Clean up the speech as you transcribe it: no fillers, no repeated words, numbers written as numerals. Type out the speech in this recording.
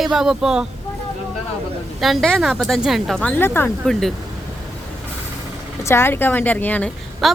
ബാബു അപ്പോ 2:45 കേട്ടോ. നല്ല തണുപ്പുണ്ട്. ചായ അടിക്കാൻ വേണ്ടി ഇറങ്ങിയാണ്. ബാബു.